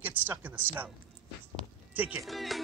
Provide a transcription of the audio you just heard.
Get stuck in the snow. Take care.